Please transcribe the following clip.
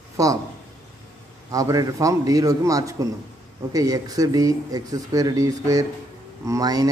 Form, operator form డిలోకి మార్చుకుందాం. Okay, x d x square d square minus.